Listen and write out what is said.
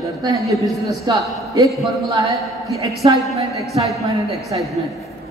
करते हैं। ये बिजनेस का एक फॉर्मूला है कि excitement, excitement and excitement.